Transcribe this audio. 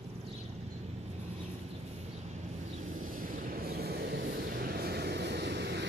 (no speech)